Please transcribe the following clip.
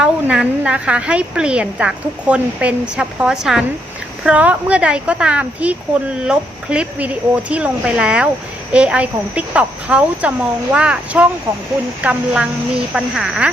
านั้นนะคะ ให้เปลี่ยนจากทุกคนเป็นเฉพาะฉัน เพราะเมื่อใดก็ตามที่คุณลบคลิปวิดีโอที่ลงไปแล้ว AI ของ TikTok เขาจะมองว่าช่องของคุณกำลังมีปัญหา